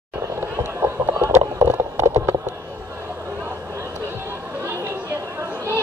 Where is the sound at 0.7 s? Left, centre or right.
Right.